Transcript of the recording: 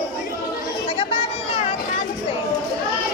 Taga-Bali lahat, halos eh.